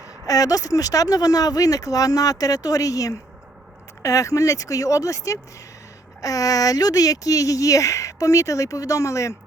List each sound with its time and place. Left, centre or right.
0.3 s speech: left